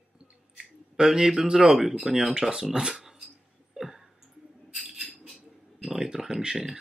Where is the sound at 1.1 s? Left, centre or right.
Centre.